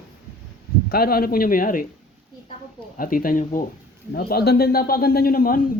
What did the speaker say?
Kaano-ano po niyo may-ari? Tita ko po. Ah, tita niyo po. Napakaganda, napakaganda niyo naman.